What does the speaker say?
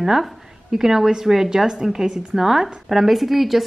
Enough. You can always readjust in case it's not, but I'm basically just